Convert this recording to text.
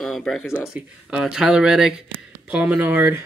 Brad Keselowski, Tyler Reddick, Paul Menard,